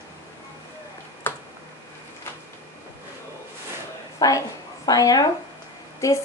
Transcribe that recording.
Final. This.